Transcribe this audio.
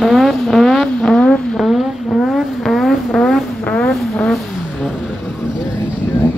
There is Terry.